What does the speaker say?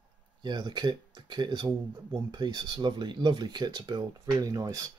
Yeah, the kit is all one piece. It's a lovely, lovely kit to build. Really nice.